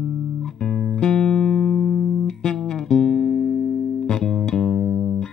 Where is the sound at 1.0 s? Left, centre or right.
Centre.